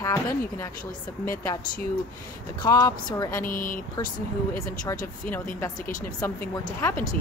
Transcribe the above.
Happen. You can actually submit that to the cops or any person who is in charge of the investigation if something were to happen to